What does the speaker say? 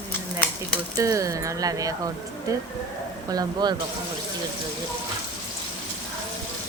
பிரட்டி போட்டு நல்லா வேக விட்டுட்டு குழம்பு ஒரு பக்கம் கொதிச்சிக்கிட்டு இருக்கு.